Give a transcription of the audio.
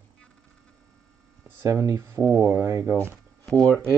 74, there you go. 4.